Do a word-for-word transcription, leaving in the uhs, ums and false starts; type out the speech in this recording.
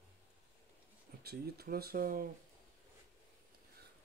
अच्छा, ये थोड़ा सा।